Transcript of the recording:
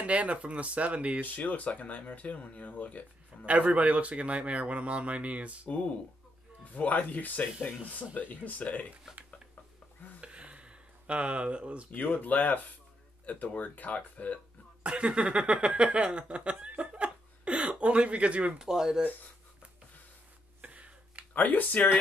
Bandana from the 70s. She looks like a nightmare too when you look at from the Everybody looks like a nightmare when I'm on my knees. Ooh. Why do you say things that you say? That was You would laugh at the word cockpit. Only because you implied it. Are you serious?